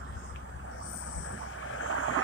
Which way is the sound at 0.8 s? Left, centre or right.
Left.